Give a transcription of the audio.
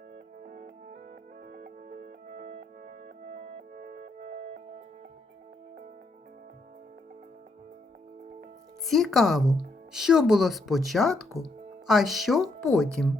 Цікаво, що було спочатку, а що потім?